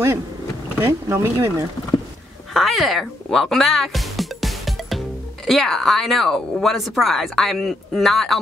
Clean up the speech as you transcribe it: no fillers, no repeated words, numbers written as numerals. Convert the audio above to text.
In, okay? And I'll meet you in there. Hi there, welcome back. Yeah, I know, what a surprise. I'm not